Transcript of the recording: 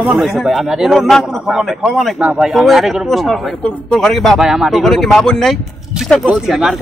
ভুল হয়েছে ভাই, আমি আর এরকম না, কোনো ক্ষমা নাই, ক্ষমা নাই। না ভাই, আমি আর এরকম করব না ভাই। তোর ঘরে কি বাপ, ভাই, আমার তোর ঘরে কি মা বোন নাই? বলছি আমি আর।